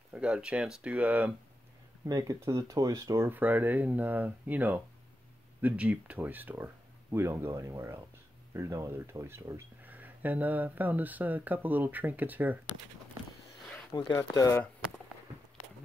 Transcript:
I got a chance to make it to the toy store Friday, and you know, the Jeep toy store. We don't go anywhere else. There's no other toy stores. And found us a couple little trinkets here. We got